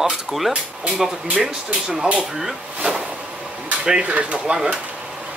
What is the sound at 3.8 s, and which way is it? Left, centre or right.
Speech, centre.